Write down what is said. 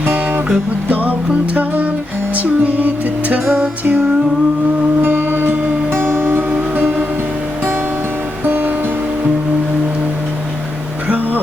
กลับมาตอบคำถามที่มีแต่เธอที่รู้ เพราะ